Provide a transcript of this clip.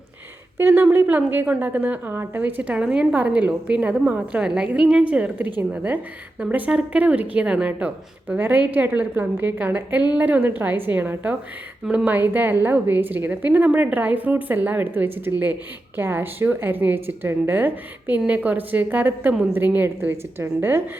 പിന്നെ നമ്മൾ ഈ പ്ലം കേക്ക് ഉണ്ടാക്കുന്നത് ആട്ട വെച്ചിട്ടാണെന്ന് ഞാൻ പറഞ്ഞല്ലോ. പിന്നെ അത് മാത്രമല്ല, ഇതിൽ ഞാൻ ചേർത്തിരിക്കുന്നത് നമ്മുടെ ശർക്കര ഉരുക്കിയതാണ് കേട്ടോ. അപ്പോൾ വെറൈറ്റി ആയിട്ടുള്ളൊരു പ്ലം കേക്കാണ്, എല്ലാവരും ഒന്ന് ട്രൈ ചെയ്യണം കേട്ടോ. നമ്മൾ മൈദ അല്ല ഉപയോഗിച്ചിരിക്കുന്നത്. പിന്നെ നമ്മുടെ ഡ്രൈ ഫ്രൂട്ട്സ് എല്ലാം എടുത്ത് വെച്ചിട്ടില്ലേ, കാഷ്യൂ അരിഞ്ഞ് വെച്ചിട്ടുണ്ട്, പിന്നെ കുറച്ച് കറുത്ത മുന്തിരിങ്ങ എടുത്ത് വെച്ചിട്ടുണ്ട്.